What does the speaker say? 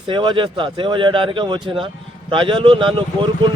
సేవ చేస్తా, సేవ చేయడానికే వచ్చిన. ప్రజలు నన్ను కోరుకున్న.